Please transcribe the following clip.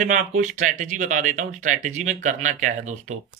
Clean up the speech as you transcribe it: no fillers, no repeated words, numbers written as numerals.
मैं आपको स्ट्रेटेजी बता देता हूँ, स्ट्रेटेजी में करना क्या है दोस्तों।